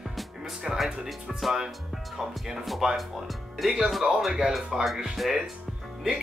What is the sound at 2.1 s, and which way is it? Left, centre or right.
Speech, centre.